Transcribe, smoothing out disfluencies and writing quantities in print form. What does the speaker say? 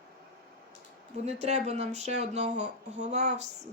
Бо не треба нам ще одного гола.